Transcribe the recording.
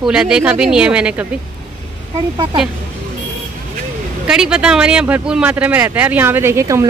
फूल है, देखा भी नहीं है मैंने कभी। कड़ी पत्ता। कड़ी पत्ता हमारे यहाँ भरपूर मात्रा में रहता है। और यहाँ पे देखिए कमलों।